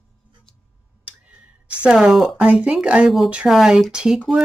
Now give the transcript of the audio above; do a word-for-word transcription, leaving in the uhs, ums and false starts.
So I think I will try teakwood.